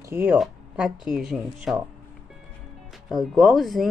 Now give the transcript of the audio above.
Aqui, ó. Tá aqui, gente, ó. Tá igualzinho.